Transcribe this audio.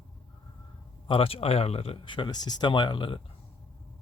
Araç ayarları, şöyle sistem ayarları.